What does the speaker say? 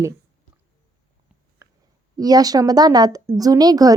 या श्रमदानात जुने घर.